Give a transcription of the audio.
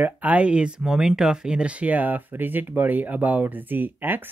I is moment of inertia of rigid body about ZX.